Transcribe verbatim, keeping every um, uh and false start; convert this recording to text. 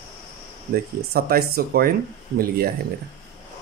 देखिए सत्ताईस सौ कॉइन मिल गया है मेरा।